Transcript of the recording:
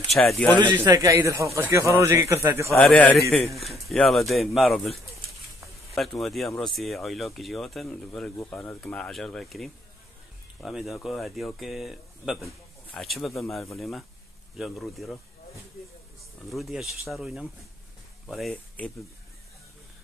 Çi hediye? Xwe jî ştekî عيد الحب, qeşkê xwe rojekê kulfetî xwe. Erê, erê. Yalla, dê me re bin. Belkî hediye em rastî aîlakê jî hatin, li vir go qenatek me ecer vekirî. Û em ê dako hediyakê bibin. A çi bibin me hevalê me? Cem Rûdî re. Rûdî ez çi te roynim? Wele ê